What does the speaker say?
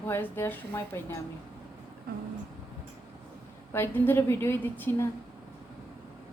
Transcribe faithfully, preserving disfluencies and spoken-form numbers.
Voice দেওয়ার সময় পাই না আমি। কয়েকদিন ধরে ভিডিওই দিচ্ছি না।